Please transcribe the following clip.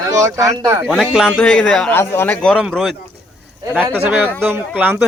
অনেক ক্লান্ত হয়ে গেছে আজ, অনেক গরম রোদ, ডাক্তার সাহেব একদম ক্লান্ত।